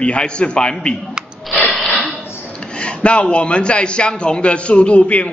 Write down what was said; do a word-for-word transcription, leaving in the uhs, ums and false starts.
比还是反比？那我们在相同的速度变。